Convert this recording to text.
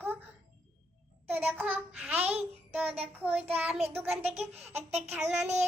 তো দেখো হাই, তো দেখো এটা আমি দোকান থেকে একটা খেলনা নিয়ে।